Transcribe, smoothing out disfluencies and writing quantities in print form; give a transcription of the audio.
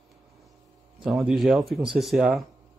Então a de gel fica um CCA.